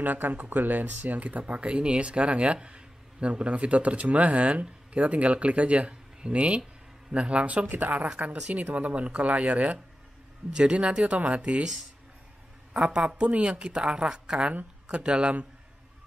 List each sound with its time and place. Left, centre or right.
0.0 s speech: right
1.5 s a woman's voice: right
7.6 s speech: right
8.5 s speech: right
10.5 s a woman's voice: right
11.1 s speech: right
12.7 s a woman's voice: right